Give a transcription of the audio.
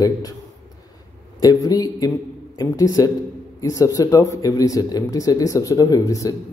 Correct. Every empty set is subset of every set. Empty set is subset of every set.